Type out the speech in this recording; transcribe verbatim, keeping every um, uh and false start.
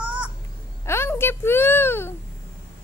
Oke, Bu.